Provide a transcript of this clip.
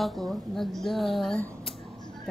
Ako,